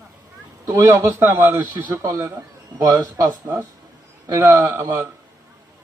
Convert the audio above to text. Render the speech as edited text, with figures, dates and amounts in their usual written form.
তো ওই অবস্থায় আমার শিশু কলেরা, বয়স 5 মাস, এরা আমার।